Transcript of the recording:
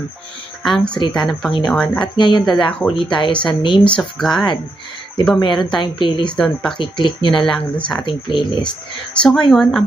Ang salita ng Panginoon. At ngayon, dadako ulit tayo sa Names of God. Di ba meron tayong playlist doon? Pakiclick nyo na lang doon sa ating playlist. So ngayon, ang